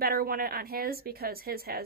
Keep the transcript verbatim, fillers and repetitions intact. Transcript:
Better one on his because his has